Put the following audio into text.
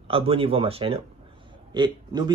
Abonnez-vous à ma chaîne. Et n'oubliez